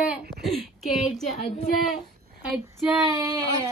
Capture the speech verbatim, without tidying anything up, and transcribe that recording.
कैसा अच्छा है, अच्छा है।